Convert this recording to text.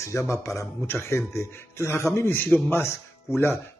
Se llama para mucha gente. Entonces, Jajamim hicieron más culá.